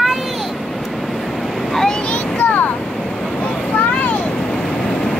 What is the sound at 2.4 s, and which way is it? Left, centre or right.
Vehicle, left.